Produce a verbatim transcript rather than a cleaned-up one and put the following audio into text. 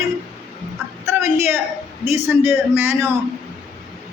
അത്ര വലിയ ഡീസൻറ്റ് മാനോ.